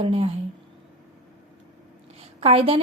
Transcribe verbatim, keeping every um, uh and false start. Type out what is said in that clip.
करणे आहे. कायद्याने.